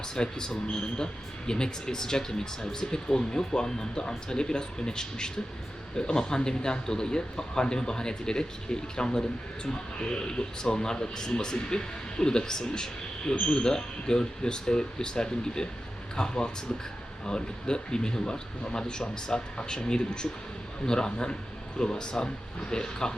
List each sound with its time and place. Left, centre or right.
0.2 s speech: left